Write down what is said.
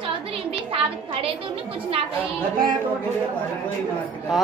चौधरी भी साबित खड़े थे, उन्होंने कुछ ना कही।